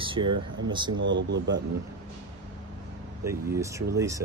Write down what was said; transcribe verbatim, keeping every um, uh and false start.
Here, I'm missing the little blue button that you use to release it.